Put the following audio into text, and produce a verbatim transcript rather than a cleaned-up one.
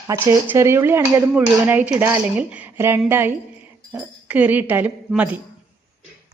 ആ ചെറിയുള്ളി ആണെങ്കിൽ അത് മുഴുവനായിട്ട് ഇടുക, അല്ലെങ്കിൽ രണ്ടായി കീറിയിട്ടാലും മതി.